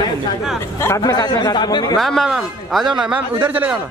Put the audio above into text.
साथ में, साथ में, साथ में। Ma'am ma'am ma'am आ जाओ ना मैम, उधर चले जाओ ना।